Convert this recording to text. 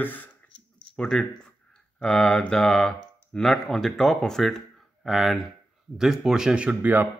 Put it the nut on the top of it, and this portion should be up.